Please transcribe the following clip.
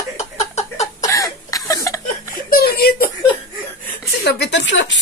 Nakikita. Sinabitan lang.